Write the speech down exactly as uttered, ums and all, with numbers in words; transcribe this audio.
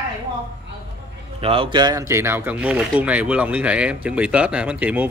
Rồi ok, anh chị nào cần mua bộ khuôn này vui lòng liên hệ em, chuẩn bị Tết nè, anh chị mua.